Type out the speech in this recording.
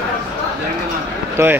To je.